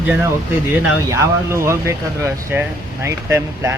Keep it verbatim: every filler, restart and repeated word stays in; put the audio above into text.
ಜನ ಹೋಗ್ತಿದ್ವಿ ನಾವು. ಯಾವಾಗಲೂ ಹೋಗ್ಬೇಕಾದ್ರೂ ಅಷ್ಟೇ, night time plan.